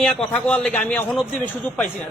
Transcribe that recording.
কথা কোয়ার লেগে আমি এখন অব্দি আমি সুযোগ পাইছি না।